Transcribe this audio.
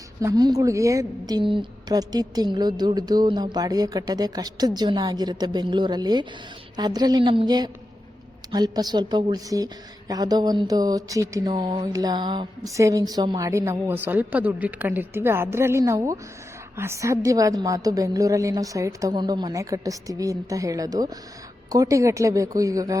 ನಮ್ಗಳಿಗೆ ಪ್ರತಿ ತಿಂಗಳು ದುಡಿದು ನಾವು ಬಾಡಿಗೆ ಕಟ್ಟೋದೇ ಕಷ್ಟದ ಜೀವನ ಆಗಿರುತ್ತೆ ಬೆಂಗಳೂರಲ್ಲಿ. ಅದರಲ್ಲಿ ನಮಗೆ ಅಲ್ಪ ಸ್ವಲ್ಪ ಉಳಿಸಿ ಯಾವುದೋ ಒಂದು ಚೀಟಿನೋ ಇಲ್ಲ ಸೇವಿಂಗ್ಸೋ ಮಾಡಿ ನಾವು ಸ್ವಲ್ಪ ದುಡ್ಡು ಇಟ್ಕೊಂಡಿರ್ತೀವಿ. ಅದರಲ್ಲಿ ನಾವು ಅಸಾಧ್ಯವಾದ ಮಾತು ಬೆಂಗಳೂರಲ್ಲಿ ನಾವು ಸೈಟ್ ತೊಗೊಂಡು ಮನೆ ಕಟ್ಟಿಸ್ತೀವಿ ಅಂತ ಹೇಳೋದು. ಕೋಟಿಗಟ್ಟಲೆ ಬೇಕು ಈಗ.